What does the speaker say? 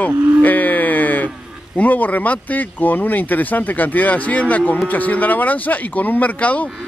Un nuevo remate con una interesante cantidad de hacienda, con mucha hacienda a la balanza y con un mercado